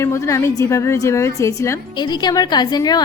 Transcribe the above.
মতন আমি যেভাবে যেভাবে চেয়েছিলাম। এদিকে আমার কাজিনরাও।